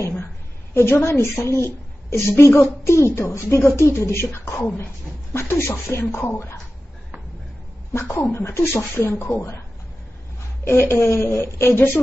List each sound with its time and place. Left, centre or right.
0.7 s a woman's voice: left
7.9 s a woman's voice: left
10.9 s a woman's voice: left